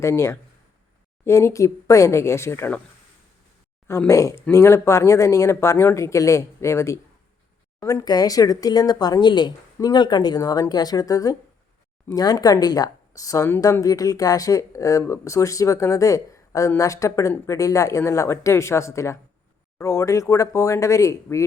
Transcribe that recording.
തന്നെയാണ്. എനിക്കിപ്പം എന്റെ ക്യാഷ് കിട്ടണം. അമ്മേ, നിങ്ങൾ പറഞ്ഞു തന്നെ ഇങ്ങനെ പറഞ്ഞുകൊണ്ടിരിക്കല്ലേ രേവതി. അവൻ ക്യാഷ് എടുത്തില്ലെന്ന് പറഞ്ഞില്ലേ? നിങ്ങൾ കണ്ടിരുന്നോ അവൻ ക്യാഷ് എടുത്തത്? ഞാൻ കണ്ടില്ല. സ്വന്തം വീട്ടിൽ ക്യാഷ് സൂക്ഷിച്ചു വെക്കുന്നത് അത് നഷ്ടപ്പെടില്ല എന്നുള്ള ഒറ്റ വിശ്വാസത്തിലാണ്. റോഡിൽ കൂടെ പോകേണ്ടവർ.